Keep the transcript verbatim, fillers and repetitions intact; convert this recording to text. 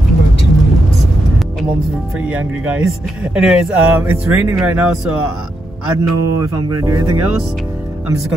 About ten minutes. My mom's pretty angry, guys. Anyways, um, it's raining right now, so I, I don't know if I'm gonna do anything else. I'm just gonna